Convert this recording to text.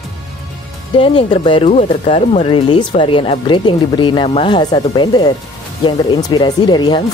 Dan yang terbaru, Watercar merilis varian upgrade yang diberi nama H1 Panther yang terinspirasi dari Humvee.